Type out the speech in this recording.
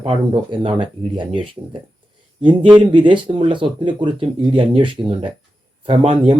ഇടപാടുണ്ടോ എന്നാണ് ED അന്വേഷിക്കുന്നത്. ഇന്ത്യയിലും വിദേശത്തുമുള്ള സ്വത്തിനെക്കുറിച്ചും ED അന്വേഷിക്കുന്നുണ്ട്. ഫെമ നിയമ.